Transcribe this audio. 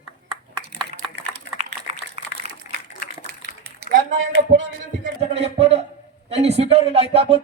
त्यांना एकदा पुन्हा विनंती करण्याकडे हे पद त्यांनी स्वीकारलेलं आहे, त्याबद्दल.